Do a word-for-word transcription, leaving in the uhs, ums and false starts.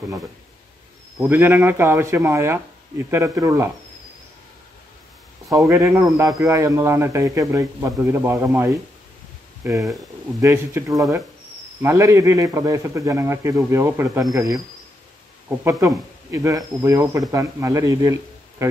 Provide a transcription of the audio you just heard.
ക്കുന്നത്. പൊതുജനങ്ങൾക്ക് ആവശ്യമായ ഇത്തരത്തിലുള്ള സൗകര്യങ്ങൾ ഉണ്ടാക്കുക എന്നതാണ് take A break പദ്ധതിയുടെ ഭാഗമായി ഏഹ്, ഉദ്ദേശിച്ചിട്ടുള്ളത്. നല്ല രീതിയിൽ ഈ പ്രദേശത്തെ ജനങ്ങൾക്ക് ഇത് ഉപയോഗപ്പെടുത്താൻ കഴിയും. കൊപ്പത്തും ഇത് ഉപയോഗപ്പെടുത്താൻ നല്ല രീതിയിൽ.